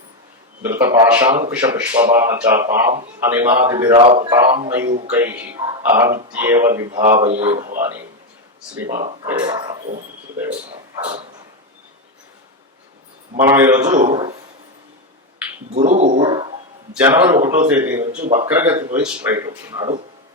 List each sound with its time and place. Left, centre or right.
0.6 s speech: centre
4.9 s speech: right
5.1 s speech: centre
7.8 s speech: centre
8.9 s speech: right
9.2 s speech: centre
13.4 s speech: centre
15.7 s speech: centre